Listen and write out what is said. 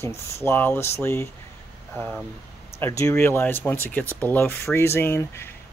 Flawlessly. I do realize once it gets below freezing,